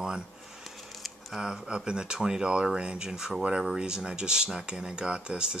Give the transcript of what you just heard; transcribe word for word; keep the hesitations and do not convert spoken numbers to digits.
One uh, up in the twenty dollar range, and for whatever reason I just snuck in and got this.